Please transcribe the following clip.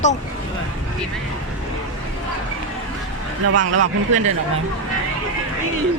ตก ระวังระวังเพื่อนๆเดินออกมา